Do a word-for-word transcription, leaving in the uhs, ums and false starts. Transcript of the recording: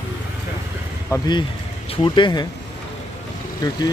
अभी छूटे हैं क्योंकि।